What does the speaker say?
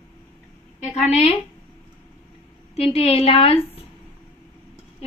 এখানে তিনটি এলাচ।